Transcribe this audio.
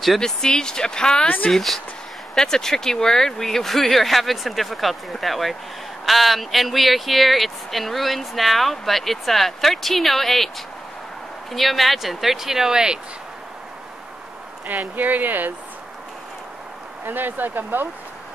Besieged upon. Besieged. That's a tricky word. We are having some difficulty with that word. And we are here. It's in ruins now, but it's 1308. Can you imagine? 1308. And here it is. And there's like a moat.